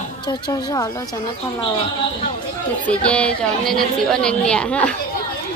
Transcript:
Cho rõ lo cho nó có lâu thì chỉ cho nên chỉ ở nên nhẹ ha.